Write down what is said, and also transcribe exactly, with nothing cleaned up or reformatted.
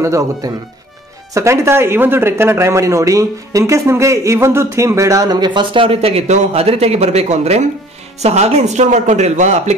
ಅನ್ನೋದು ಹೋಗುತ್ತೆ. ಸೊ ಖಂಡಿತ ಈ ಒಂದು ಟ್ರಿಕ್ ಅನ್ನ ಟ್ರೈ ಮಾಡಿ ನೋಡಿ. ಇನ್ ಕೇಸ್ ನಿಮ್ಗೆ ಈ ಒಂದು ಥೀಮ್ ಬೇಡ, ನಮಗೆ ಫಸ್ಟ್ ಯಾವ ರೀತಿಯಾಗಿತ್ತು ಅದೇ ರೀತಿಯಾಗಿ ಬರಬೇಕು ಅಂದ್ರೆ ಸೊ ಹಾಗೆ ಇನ್ಸ್ಟಾಲ್ ಮಾಡ್ಕೊಂಡ್ರಿ ಅಲ್ವಾ.